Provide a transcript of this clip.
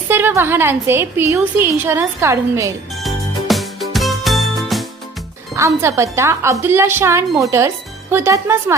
सर्व वाहनांचे PUC insurance काढून मिळेल. आमचा पत्ता: अब्दुल्ला शान मोटर्स, हुतात्मा स्मारक.